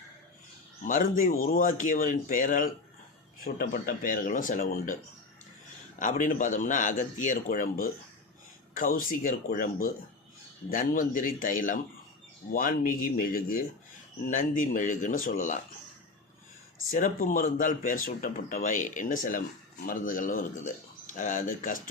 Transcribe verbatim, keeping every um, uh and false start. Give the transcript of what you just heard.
மருந்தை உருவாக்கியவரின் பெயரால் சூட்டப்பட்ட பெயர்களும் சில உண்டு. அப்படின்னு பார்த்தோம்னா அகத்தியர் குழம்பு, கௌசிகர் குழம்பு, தன்வந்திரி தைலம், வான்மீகி மெழுகு, நந்தி மெழுகுன்னு சொல்லலாம். சிறப்பு மருந்தால் பெயர் சூட்டப்பட்டவை என்ன சில மருந்துகளும் இருக்குது. அதாவது கஸ்தூ.